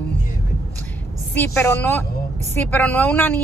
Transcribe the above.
Nieve. Sí, pero no es una nieve.